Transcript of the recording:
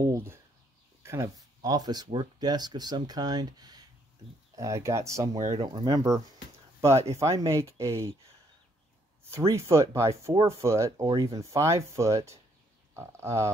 Old kind of office work desk of some kind I got somewhere, I don't remember. But if I make a 3 foot by 4 foot or even 5 foot